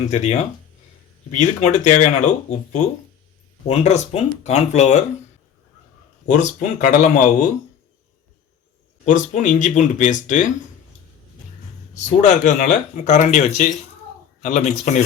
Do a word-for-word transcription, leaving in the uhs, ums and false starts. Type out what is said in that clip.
தெரியும். இப்போ இதுக்கு மட்டும் தேவையான அளவு உப்பு, ஒன்றரை ஸ்பூன் கார்ன்ஃப்ளவர், ஒரு ஸ்பூன் கடலை மாவு, ஒரு ஸ்பூன் இஞ்சி பூண்டு பேஸ்ட்டு. சூடாக இருக்கிறதுனால கரண்டியை வச்சு நல்லா மிக்ஸ் பண்ணி.